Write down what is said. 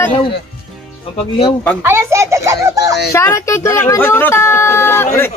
Ang pag-ihaw. Ayan si Ate Kanuto. Shoutout kay Kuya Kanuto.